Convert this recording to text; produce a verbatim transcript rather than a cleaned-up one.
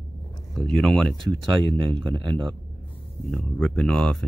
'Cause you don't want it too tight and then it's gonna end up, you know, ripping off.